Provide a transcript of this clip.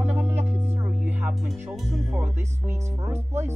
Sir, you have been chosen for this week's first place.